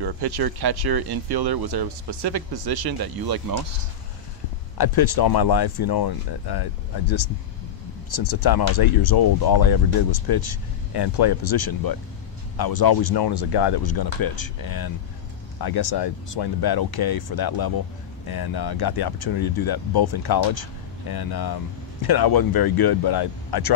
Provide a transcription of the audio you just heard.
You were a pitcher, catcher, infielder. Was there a specific position that you liked most? I pitched all my life, and I just, since the time I was 8 years old, all I ever did was pitch and play a position, but I was always known as a guy that was going to pitch. And I guess I swung the bat okay for that level and got the opportunity to do that both in college. And I wasn't very good, but I tried.